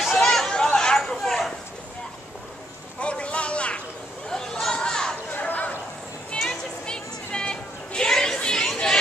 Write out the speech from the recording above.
Oglala Aquifer. Oglala. Here to speak today. Here to speak today.